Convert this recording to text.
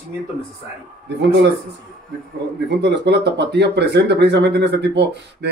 Necesario. Difunto de la Escuela Tapatía, presente precisamente en este tipo de